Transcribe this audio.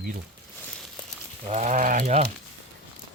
위로. 와, 야.